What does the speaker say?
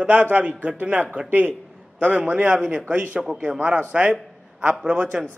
કદાચ આવી ઘટના ઘટે, તમે મને આવીને કહી શકો કે મારા સાહેબ, આ પ્રવચન.